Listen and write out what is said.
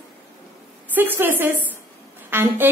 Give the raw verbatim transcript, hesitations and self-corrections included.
Six faces and